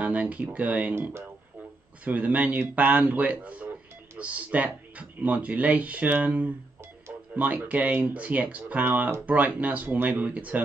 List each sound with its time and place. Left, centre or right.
0.0 s speech: right
2.0 s speech: right